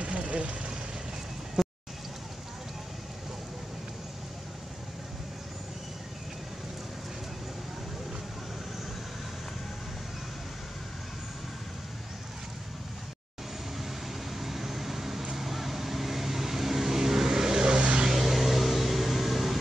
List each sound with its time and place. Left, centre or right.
0.0 s vehicle: right
1.6 s vehicle: centre
14.3 s a sound: centre
15.3 s vehicle: centre; by 17.7 s right
17.7 s vehicle: right
18.0 s vehicle: centre